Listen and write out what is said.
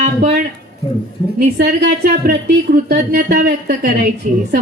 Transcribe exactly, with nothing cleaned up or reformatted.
आपण निसर्गाच्या प्रती कृतज्ञता व्यक्त करायची.